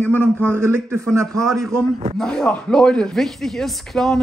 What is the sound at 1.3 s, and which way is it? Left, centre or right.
Speech, centre.